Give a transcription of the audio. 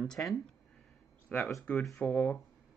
So that was good for.